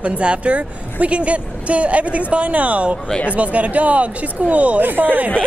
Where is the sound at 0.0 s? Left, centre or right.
Right.